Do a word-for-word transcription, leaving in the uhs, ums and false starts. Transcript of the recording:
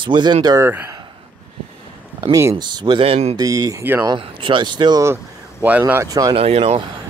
Within their means, within the, you know, try, still while not trying to, you know,